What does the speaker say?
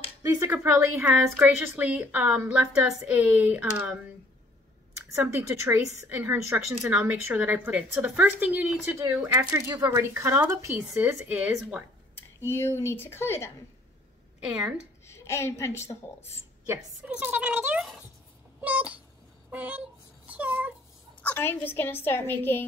Lisa Caprelli has graciously left us a something to trace in her instructions, and I'll make sure that I put it. So the first thing you need to do after you've already cut all the pieces is what? You need to color them. And? And punch the holes. Yes. I'm just going to start making.